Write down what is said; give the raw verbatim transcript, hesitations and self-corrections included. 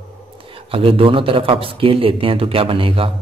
अगर दोनों तरफ आप स्केल लेते हैं तो क्या बनेगा?